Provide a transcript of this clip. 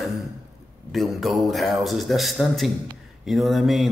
Building gold houses. That's stunting. You know what I mean?